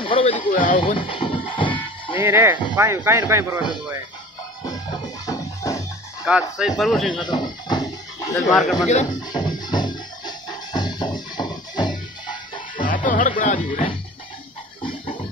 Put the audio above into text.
खड़ो वे को आओ कोन। नहीं रे, काई काई काई परवाह तो है। का सही परवश नहीं तो। मार्केट बंद। आ तो हड़क बना दी रे।